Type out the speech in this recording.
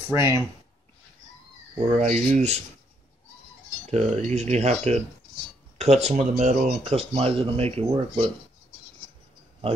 Frame where I use to usually have to cut some of the metal and customize it to make it work, but I